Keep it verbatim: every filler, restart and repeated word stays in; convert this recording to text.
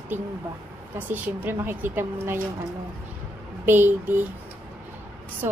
Ba? Kasi syempre makikita mo na yung ano, baby. So,